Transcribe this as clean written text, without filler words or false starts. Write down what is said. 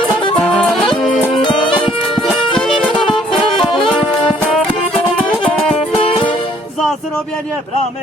Za zrobienie bramy.